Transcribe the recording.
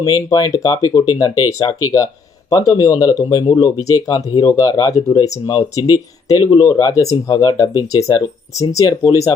Main point copy కొట్టిందంటే షాకీగా. 1993లో Vijayakanth హీరోగా రాజదురై cinema వచ్చింది. తెలుగులో రాజసింహగా డబ్బింగ్ చేశారు. Sincere police.